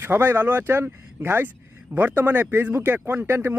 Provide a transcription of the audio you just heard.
সবাই ভালো আছেন। গাইস, বর্তমানে ফেসবুকে কন্টেন্ট।